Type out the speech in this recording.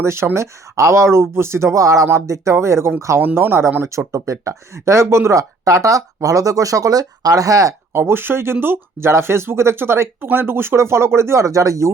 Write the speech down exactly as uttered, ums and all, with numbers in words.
সামনে আবার উপস্থিত হবো, আর আমার দেখতে পাবে এরকম খাওয়ান দাওয়ান আর আমার ছোট্ট পেটটা। যাই হোক বন্ধুরা, টাটা, ভালো থেকো সকলে। আর হ্যাঁ, অবশ্যই কিন্তু যারা ফেসবুকে দেখছো তারা একটুখানি টুকুস করে ফলো করে দিও, আর যারা ইউ.